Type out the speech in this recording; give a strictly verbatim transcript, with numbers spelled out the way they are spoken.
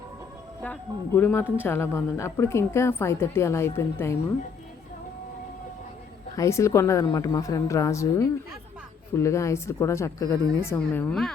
గుడి మాత్రం చాలా బాగుందండి. అప్పటికి ఇంకా ఫైవ్ థర్టీ అలా అయిపోయింది టైము. ఐసులు కొన్నదనమాట మా ఫ్రెండ్ రాజు. ఫుల్గా ఐసులు కూడా చక్కగా తినేసాం మేము.